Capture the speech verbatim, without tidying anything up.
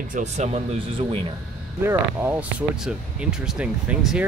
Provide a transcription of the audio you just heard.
Until someone loses a wiener. There are all sorts of interesting things here.